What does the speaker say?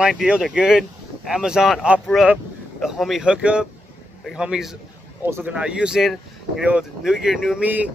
Deals are good. Amazon, OfferUp, the homie hookup, the homies also they're not using. You know, the new year, new me.